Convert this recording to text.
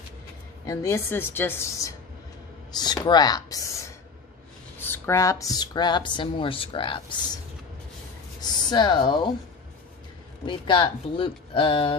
And this is just scraps. Scraps, scraps, and more scraps. So we've got blue,